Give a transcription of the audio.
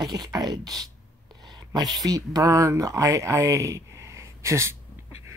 My feet burn. I just.